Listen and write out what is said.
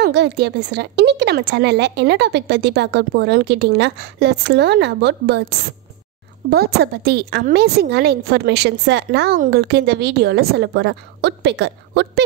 உங்கள் வித்யா பேசுகிறேன். இன்றைக்கி நம்ம சேனலில் என்ன டாபிக் பற்றி பார்க்க போகிறோன்னு கேட்டிங்கன்னா, let's learn about birds. பேர்ட்ஸை பற்றி அமேசிங்கான இன்ஃபர்மேஷன்ஸை நான் உங்களுக்கு இந்த வீடியோவில் சொல்ல போகிறேன். உட்பெக்கர்.